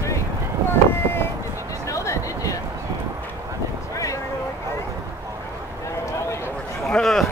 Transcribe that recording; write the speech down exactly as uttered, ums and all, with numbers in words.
What? You didn't know that, did you? Right. Uh.